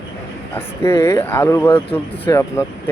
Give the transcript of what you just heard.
আজকে আলুর বাজার চলতেছে আপনার।